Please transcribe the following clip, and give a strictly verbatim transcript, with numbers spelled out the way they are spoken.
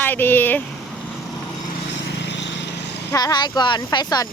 ายดี ท้าทายก่อนไฟสอด.